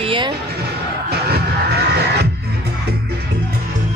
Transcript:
है।